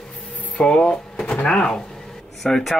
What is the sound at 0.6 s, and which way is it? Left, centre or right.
Speech, centre.